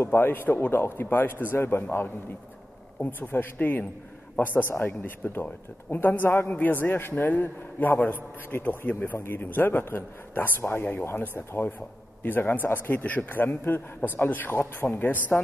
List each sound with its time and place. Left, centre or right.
0.0 s a man's voice: left